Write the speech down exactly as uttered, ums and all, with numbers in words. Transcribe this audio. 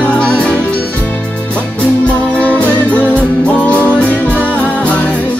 But tomorrow in the morning light.